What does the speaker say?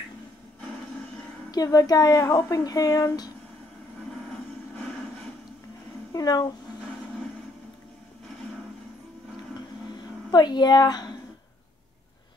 Give a guy a helping hand. You know. But yeah.